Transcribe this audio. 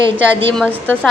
घ्यायच्या आधी मस्त.